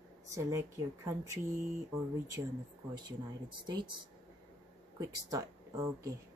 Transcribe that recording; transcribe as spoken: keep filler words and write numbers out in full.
Select your country or region, of course, United States. Quick start. Okay.